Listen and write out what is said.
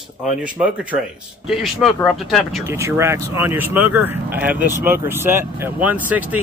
On your smoker trays. Get your smoker up to temperature. Get your racks on your smoker. I have this smoker set at 160.